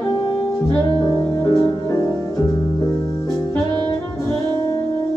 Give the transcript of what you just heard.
(no speech)